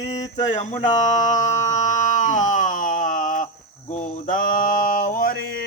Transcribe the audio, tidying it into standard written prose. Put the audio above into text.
Yamuna Godavari.